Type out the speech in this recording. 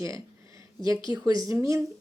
Якихось змін.